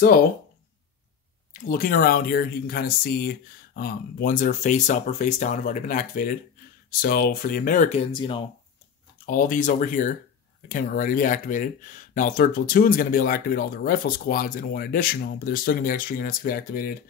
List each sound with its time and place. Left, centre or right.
1.6 s speech: left
9.2 s speech: left